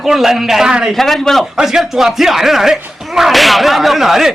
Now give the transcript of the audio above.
કોણ લઈને ગાય? ખેગારજી બોલો. અશગર ચોથી હારે ને હારે હારે હારે હારે ને હારે.